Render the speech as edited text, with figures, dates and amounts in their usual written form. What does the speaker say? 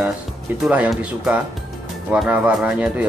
Itulah yang disuka, warna-warnanya itu ya.